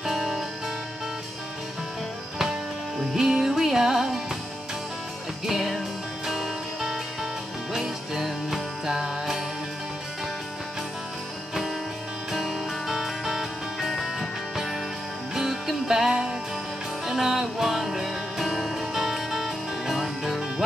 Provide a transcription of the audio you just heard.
Well, here we are again, wasting time. Looking back, and I wonder.